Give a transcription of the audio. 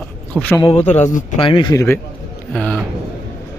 খুব সম্ভবত রাজদূত প্রাইমই ফিরবে।